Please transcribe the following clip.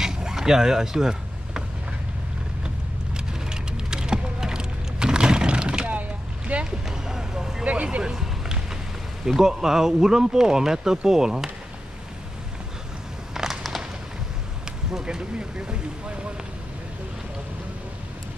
Yeah, I still have. Yeah. There. There is. You got wooden pole or metal pole? No? Bro, can do me a favor? You find one metal wooden pole.